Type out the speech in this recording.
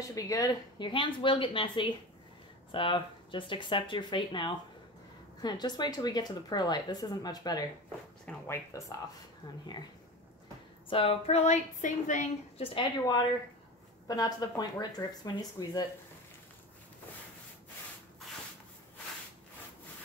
Should be good. Your hands will get messy, so just accept your fate now. Just wait till we get to the perlite. This isn't much better. I'm just gonna wipe this off on here. So perlite, same thing. Just add your water, but not to the point where it drips when you squeeze it.